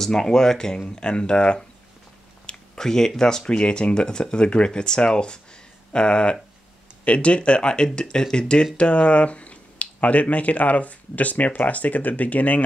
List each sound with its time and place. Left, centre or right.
0.0 s speech: centre
2.4 s a sound: centre
3.2 s speech: centre; by 12.6 s left